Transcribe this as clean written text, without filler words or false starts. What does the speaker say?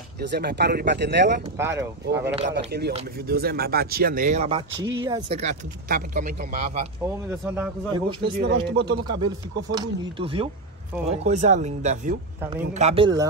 Deus é mais, parou de bater nela? Parou. Agora parou. Aquele homem, viu? Deus é mais, batia nela, batia. Isso aqui tudo tapa tua mãe tomava. Ô, meu Deus, só andava com os Eu gostei desse negócio que tu botou no cabelo, ficou, foi bonito, viu? Foi. Ô, coisa linda, viu? Tá lindo. Um cabelão.